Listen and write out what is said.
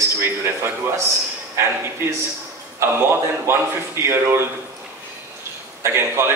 Way to refer to us, and it is a more than 150-year-old, again call it.